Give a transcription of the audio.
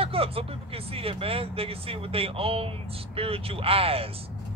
Up so people can see that, man. They can see it with their own spiritual eyes.